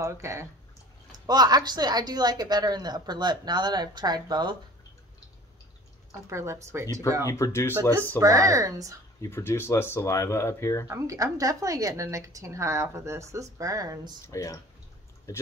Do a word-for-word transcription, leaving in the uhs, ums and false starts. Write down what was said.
Okay. Well, actually, I do like it better in the upper lip. Now that I've tried both, upper lip's way to go. You pro you produce less But this saliva. burns. You produce less saliva up here. I'm, I'm definitely getting a nicotine high off of this. This burns. Oh, yeah.